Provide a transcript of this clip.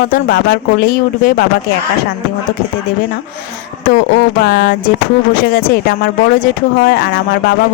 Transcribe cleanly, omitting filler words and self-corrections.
মতন বাবার কোলেই উঠবে, বাবাকে একা শান্তি মতো খেতে দেবে না। তো ও বা জেঠু বসে গেছে, এটা আমার বড় জেঠু হয়, আর আমার বাবা।